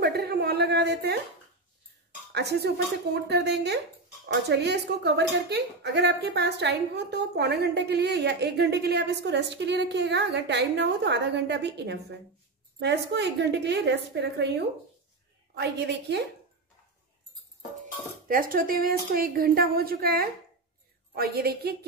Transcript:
Butter हम और लगा देते हैं, अच्छे से ऊपर से कोट कर देंगे। और चलिए इसको कवर करके, अगर आपके पास टाइम हो तो पौना घंटे के लिए या 1 घंटे के लिए आप इसको रेस्ट के लिए रखिएगा। अगर टाइम ना हो तो आधा घंटा भी इनफ है। मैं इसको 1 घंटे के लिए रेस्ट पे रख रही हूँ। और ये देखिए रेस्ट होते हुए इसको 1 घंटा हो चुका है। और ये देखिए।